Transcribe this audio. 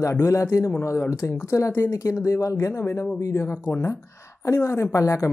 අඩු වෙලා තියෙන්නේ, මොනවද අලුතෙන් එකතු වෙලා තියෙන්නේ කියන දේවල් ගැන වෙනම වීඩියෝ එකක් ඕන නම් අනිවාර්යෙන් පල්ලෙහා.